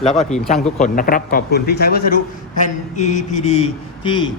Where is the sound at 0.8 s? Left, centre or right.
Left.